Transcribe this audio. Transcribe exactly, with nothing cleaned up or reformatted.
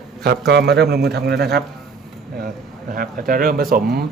ครับก็มาเริ่มลงมือทำกันเลยนะครับ เอ่อนะครับเราจะเริ่มผสม